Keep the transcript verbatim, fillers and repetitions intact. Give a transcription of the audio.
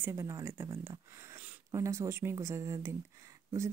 से बना लेता बंदा, वरना सोच में ही गुजरता था दिन। दूसरी।